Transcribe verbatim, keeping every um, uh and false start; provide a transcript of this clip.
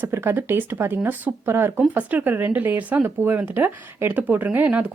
இருக்காது. டேஸ்ட் பார்த்தீங்கன்னா சூப்பராக இருக்கும். ஃபஸ்ட்டு இருக்கிற ரெண்டு லேயர்ஸாக அந்த பூவை வந்துட்டு எடுத்து போட்டுருங்க. ஏன்னா அது.